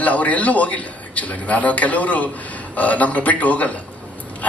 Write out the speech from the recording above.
ಅಲ್ಲ, ಅವ್ರು ಎಲ್ಲೂ ಹೋಗಿಲ್ಲ ಆ್ಯಕ್ಚುಲಾಗಿ. ನಾನು ಕೆಲವರು ನಮ್ಮನ್ನ ಬಿಟ್ಟು ಹೋಗಲ್ಲ.